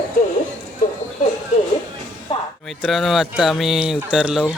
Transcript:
मित्रांनो, आत्ता आम्ही उतरलो.